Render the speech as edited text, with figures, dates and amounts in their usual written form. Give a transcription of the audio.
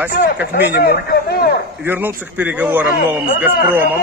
Как минимум, вернуться к переговорам новым с «Газпромом».